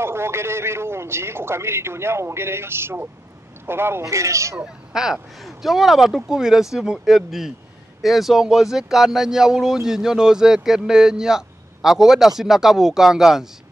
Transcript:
Okwogera ebirungi ku Chameleone, amwongereyo show oba bongere show. Kyoba olaba tukubira essimu Eddy, ensonga ozikananya bulungi nnyo n'ozeekenneenya. Akobwedda sinnakabuuka nga nzi.